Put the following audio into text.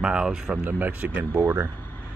Miles from the Mexican border.